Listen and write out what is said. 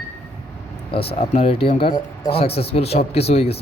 বাস, আপনার ATM card successful, সব কিছু হয়ে গেছে।